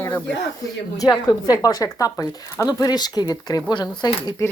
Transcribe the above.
Дякуємо. Дякуємо, це як бабушка як тапають. А ну пиріжки відкрий. Боже, ну це і пиріжки.